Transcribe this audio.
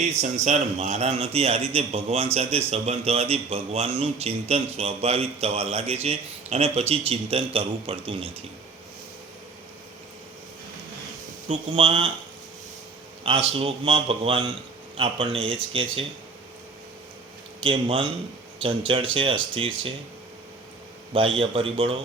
સંસાર મારા નથી. આ રીતે ભગવાન સાથે સંબંધ થવાથી ભગવાનનું ચિંતન સ્વાભાવિક થવા લાગે છે અને પછી ચિંતન કરવું પડતું નથી. ટૂંકમાં આ શ્લોકમાં ભગવાન આપણને એ જ કહે છે કે મન ચંચળ છે, અસ્થિર છે, બાહ્ય પરિબળો.